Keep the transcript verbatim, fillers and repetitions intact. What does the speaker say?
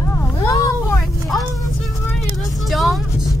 Oh, we're all born here. All of us were born here. That's so Don't.